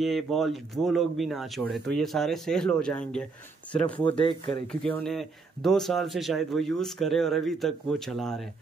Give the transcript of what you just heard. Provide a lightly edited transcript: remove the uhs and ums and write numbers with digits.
ये बॉल वो लोग भी ना छोड़े तो ये सारे सेल हो जाएंगे सिर्फ वो देख कर, क्योंकि उन्हें 2 साल से शायद वो यूज़ करे और अभी तक वो चला रहे।